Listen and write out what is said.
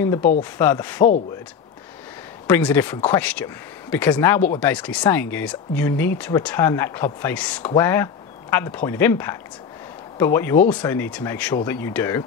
The ball further forward brings a different question, because now what we're basically saying is you need to return that club face square at the point of impact. But what you also need to make sure that you do